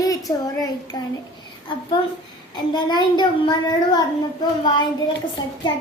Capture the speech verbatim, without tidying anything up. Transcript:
ചോറ് കഴിക്കാൻ. അപ്പം എന്താ, ഞാൻ എന്റെ ഉമ്മനോട് പറഞ്ഞപ്പോൾ വായന്റെയൊക്കെ സെറ്റ്.